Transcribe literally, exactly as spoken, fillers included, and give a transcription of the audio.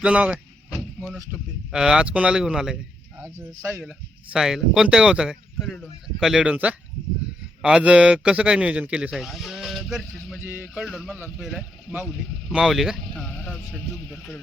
आपलं नाव काय? मनोज टोपे. अं, आज कोणाला घेऊन आलाय काय? आज साईला. साहिल. कोणत्या गावचा काय? कलेढोण. कलेडोनचा. आज अं, कसं काय नियोजन केले साहिल? आज घरचीच, म्हणजे कलेढोण मधलाच बैल आहे माऊली. माऊली का? हा, रावसाहेब जुगदर. कलेढोण.